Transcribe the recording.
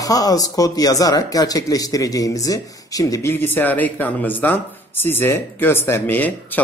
Az kod yazarak gerçekleştireceğimizi şimdi bilgisayar ekranımızdan size göstermeye çalışacağım.